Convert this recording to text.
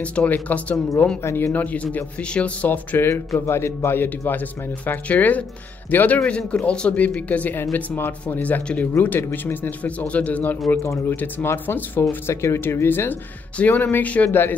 Install a custom ROM and you're not using the official software provided by your device's manufacturers. The other reason could also be because the Android smartphone is actually rooted, which means Netflix also does not work on rooted smartphones for security reasons. So you want to make sure that